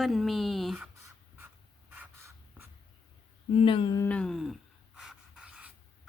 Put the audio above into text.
มี 11